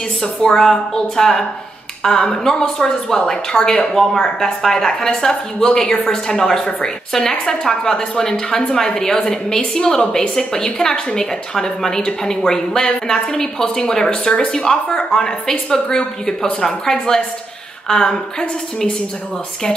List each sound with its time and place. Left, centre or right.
0.2 s a woman's voice: centre